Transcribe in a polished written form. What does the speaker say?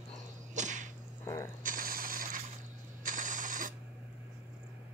Alright.